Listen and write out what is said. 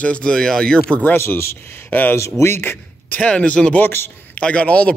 As the year progresses, as week 10 is in the books, I got all the